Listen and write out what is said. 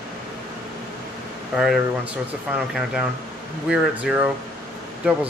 All right, everyone, so it's the final countdown. We're at 0, 00.